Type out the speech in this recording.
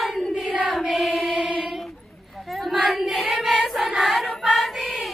मंदिर में सोना रूपा।